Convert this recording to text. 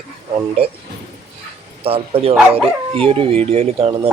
ഉണ്ട്. താല്പര്യമുള്ളവർ ഈ ഒരു വീഡിയോയിൽ കാണുന്ന.